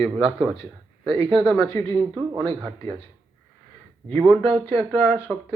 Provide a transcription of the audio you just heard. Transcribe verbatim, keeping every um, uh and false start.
রাখতে পারছে না। তাই এখানে তার ম্যাচুরিটি কিন্তু অনেক ঘাটতি আছে। জীবনটা হচ্ছে একটা সবথেকে।